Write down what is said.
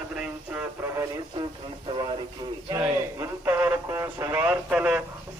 అనుగ్రహించే ప్రభువైన యేసు క్రీస్తు వారికి. ఇంతవరకు సువార్తలో.